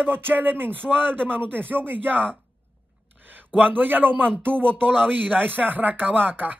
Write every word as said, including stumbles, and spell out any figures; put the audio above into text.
Dos cheles mensual de manutención y ya. Cuando ella lo mantuvo toda la vida, esa racabaca.